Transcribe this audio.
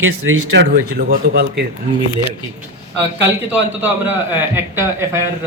Case registered হয়েছিল গতকালকে মিলে আর কি? কালকে তো অন্তত আমরা একটা এফআইআর।